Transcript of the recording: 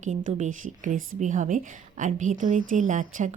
কিন্তু বেশি ক্রিসপি হবে। আর ভেতরে যে লাচ্ছা।